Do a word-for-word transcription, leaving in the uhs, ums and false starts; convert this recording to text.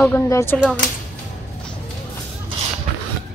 अंदर चलो।